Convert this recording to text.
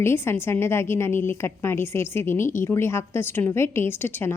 ಸಣ್ಣ ಸಣ್ಣದಾಗಿ ನಾನು ಇಲ್ಲಿ ಕಟ್ ಮಾಡಿ ಸೇರಿಸಿದ್ದೀನಿ. ಈರುಳ್ಳಿ ಹಾಕಿದಷ್ಟು ಟೇಸ್ಟ್ ಚೆನ್ನಾಗಿ.